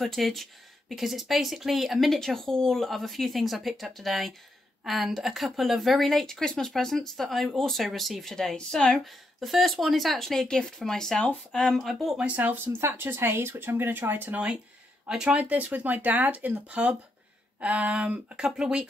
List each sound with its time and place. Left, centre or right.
0.0 s speech: centre
9.0 s speech: centre
12.2 s speech: right
12.6 s speech: right
14.3 s speech: right
15.3 s speech: right